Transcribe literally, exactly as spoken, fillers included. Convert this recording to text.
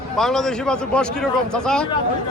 বাংলাদেশি বাছুর বয়স কিরকম চাচা?